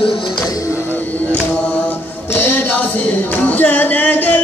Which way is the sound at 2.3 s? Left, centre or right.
Left.